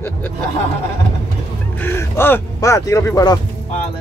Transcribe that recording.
เออพลาดจริงนะพี่บอยเนาะ พลาดเลย